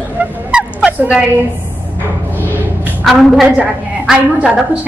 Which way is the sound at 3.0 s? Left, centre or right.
Centre.